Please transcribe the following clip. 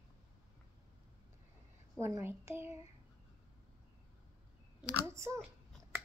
One right there. And that's all.